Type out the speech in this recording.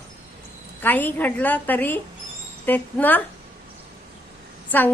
काही घडलं तरी त्यातनं.